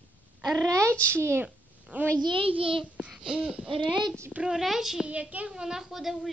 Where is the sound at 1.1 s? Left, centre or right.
Right.